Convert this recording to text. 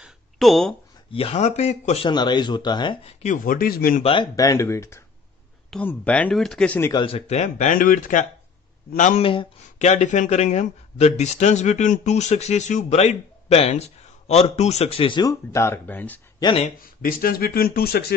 तो यहां पे क्वेश्चन अराइज होता है कि what is mean by bandwidth. तो हम बैंडविड्थ कैसे निकाल सकते हैं? बैंडविड्थ क्या नाम में है, क्या डिफाइन करेंगे हम? The distance between two successive bright bands और to successive dark bands, यानी distance between two successive.